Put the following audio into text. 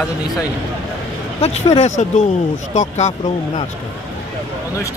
Nisso aí. Qual a diferença do Stock Car para um NASCAR? No